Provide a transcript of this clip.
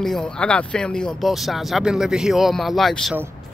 I got family on both sides. I've been living here all my life, so.